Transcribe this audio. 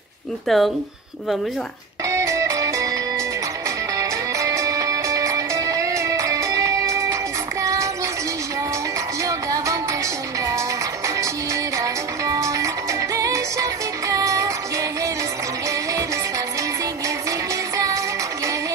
Então, vamos lá. Escravos de Jó jogavam com Xangá. Tira, põe, deixa ficar. Guerreiros com guerreiros fazem zigue, zigue, zá.